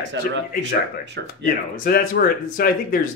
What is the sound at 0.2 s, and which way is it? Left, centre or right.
Speech, right.